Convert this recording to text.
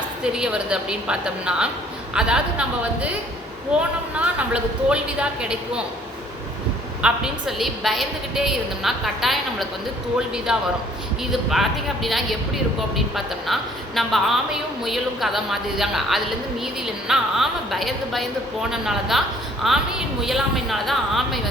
தெரிய வருது அப்படின்னு பார்த்தோம்னா, அதாவது நம்ம வந்து போனோம்னா நம்மளுக்கு தோல்வி தான் கிடைக்கும் அப்படின்னு சொல்லி பயந்துக்கிட்டே இருந்தோம்னா கட்டாயம் நம்மளுக்கு வந்து தோல்வி தான் வரும். இது பார்த்திங்க அப்படின்னா எப்படி இருக்கும் அப்படின்னு பார்த்தோம்னா, நம்ம ஆமையும் முயலும் கதை மாதிரி தாங்க. அதுலேருந்து நீதியில் என்னென்னா, ஆமை பயந்து பயந்து போனனால தான், ஆமையின் முயலாமையினால தான் ஆமை.